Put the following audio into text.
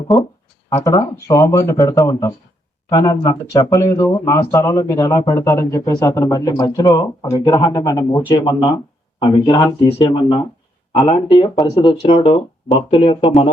అక్కడ స్వామివారిని పెడతా ఉంటాం. కానీ అది నాకు చెప్పలేదు, నా స్థలంలో మీరు ఎలా పెడతారని చెప్పేసి అతను మళ్ళీ మధ్యలో ఆ విగ్రహాన్ని మనం మూవ్ చేయమన్నా, ఆ విగ్రహాన్ని తీసేయమన్నా, అలాంటి పరిస్థితి వచ్చినాడు భక్తుల యొక్క.